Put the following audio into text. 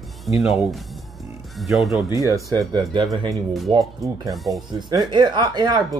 You know, Jojo Diaz said that Devin Haney will walk through Kambosos, and I